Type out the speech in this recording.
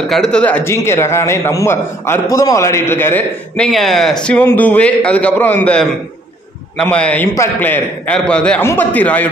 அடுத்தது அஜிங்க்யா ரஹானே நம்ம அற்புதமாக விளையாடிட்டு இருக்காரு. நீங்கள் சிவம் துபே, அதுக்கப்புறம் இந்த நம்ம இம்பாக்ட் பிளேயர் யார் பாது அம்பத்தி ராயுடு.